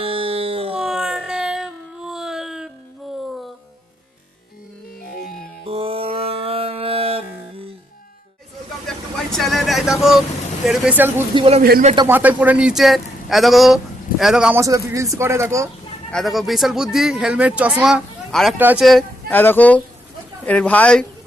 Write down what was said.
Welcome back to my channel. এই দেখো, এর স্পেশাল বুদ্ধি বলে হেলমেটটা মাথায় পরে নিয়েছে। এ দেখো, এ দেখো, আমার সাথে রিলস করে। দেখো, এ দেখো, বিশাল বুদ্ধি, হেলমেট, চশমা। আর একটা আছে, এ দেখো, এর ভাই।